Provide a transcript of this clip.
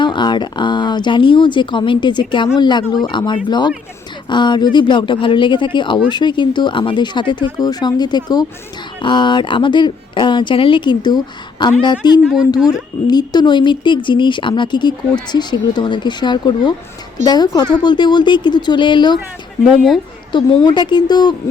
আর জানিও যে কমেন্টে যে কেমন লাগলো আমার ব্লগ। আর যদি ব্লগটা ভালো লেগে থাকে অবশ্যই কিন্তু আমাদের সাথে থেকো, সঙ্গে থেকো। আর আমাদের চ্যানেলে কিন্তু আমরা তিন বন্ধুর নিত্য নৈমিত্তিক জিনিস আমরা কী কী করছি সেগুলো তোমাদেরকে শেয়ার করব। তো দেখো, কথা বলতে বলতেই কিন্তু চলে এলো মোমো। তো মোমোটা কিন্তু